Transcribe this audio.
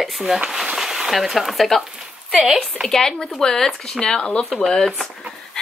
Bits in the Home. So I got this, again with the words, because you know I love the words.